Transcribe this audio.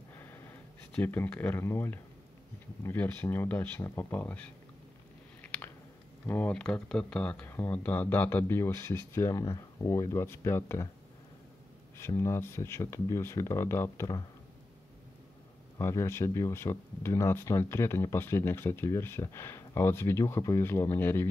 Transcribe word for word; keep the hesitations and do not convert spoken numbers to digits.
Stepping R ноль. Версия неудачная попалась. Вот, как-то так. Вот, да, дата BIOS системы. Ой, двадцать пятое. семнадцать, что-то BIOS видеоадаптера. А версия BIOS вот двенадцать ноль три, это не последняя, кстати, версия. А вот с видюхой повезло, у меня.